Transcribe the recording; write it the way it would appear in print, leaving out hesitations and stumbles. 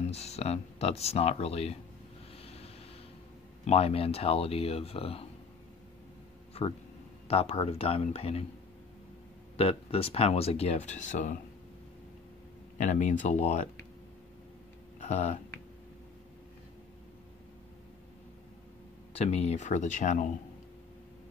That's not really my mentality of for that part of diamond painting. That this pen was a gift, so, and it means a lot to me for the channel.